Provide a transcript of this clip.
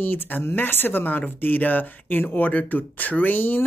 Needs a massive amount of data in order to train.